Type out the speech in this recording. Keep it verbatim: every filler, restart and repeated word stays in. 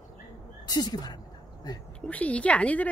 치시기 바랍니다. 네. 혹시 이게 아니더라도.